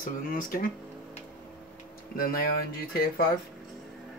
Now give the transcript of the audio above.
In this game than they are in GTA 5.